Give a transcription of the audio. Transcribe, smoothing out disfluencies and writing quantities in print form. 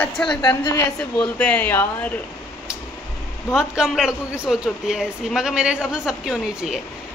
अच्छा लगता है ना जब ऐसे बोलते हैं यार, बहुत कम लड़कों की सोच होती है ऐसी, मगर मेरे हिसाब से सबकी होनी चाहिए।